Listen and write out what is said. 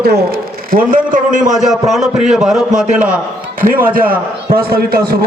वंदन करून माझ्या प्राणप्रिय भारत मातेला मी माझ्या प्रास्ताविका सुरू.